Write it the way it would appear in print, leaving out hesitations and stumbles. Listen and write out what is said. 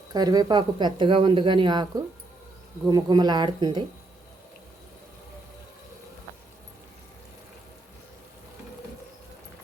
కరివేపాకు పెద్దగా ఉంది కానీ ఆకు గుమగుమలాడుతుంది.